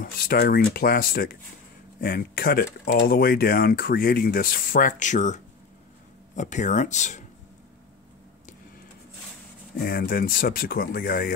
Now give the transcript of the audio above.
Styrene plastic and cut it all the way down, creating this fracture appearance. And then subsequently I